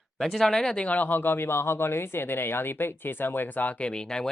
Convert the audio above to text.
မန်ချက်စတာယူနိုက်တက်အသင်းကတော့ဟောင်ကောင်ပြည်မှာဟောင်ကောင်လက်ရွေးစင်အသင်းနဲ့ရာသီပိတ်ခြေစမ်းပွဲကစားခဲ့ပြီးနိုင်ပွဲ